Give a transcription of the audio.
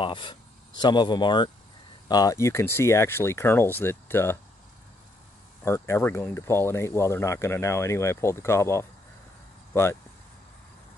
Off. Some of them aren't. You can see actually kernels that aren't ever going to pollinate. Well, they're not going to now anyway. I pulled the cob off. But